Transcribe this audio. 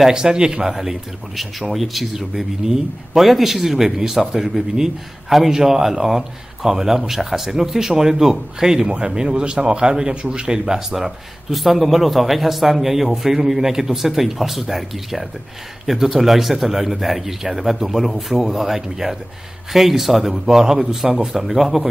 اکثر یک مرحله interpolation، شما یک چیزی رو ببینی، باید یه چیزی رو ببینی، ساختاری رو ببینی، همینجا الان کاملا مشخصه. نکته شماره 2 خیلی مهمه، اینو گذاشتم آخر بگم چون روش خیلی بحث دارم. دوستان دنبال اتاقک هستن، می‌گن یه حفره رو می‌بینن که دو سه تا impulse رو درگیر کرده، یا دو تا line، سه تا line رو درگیر کرده، بعد دنبال حفره و اتاقک می‌گرده. خیلی ساده بود، بارها به دوستان گفتم نگاه بکنید.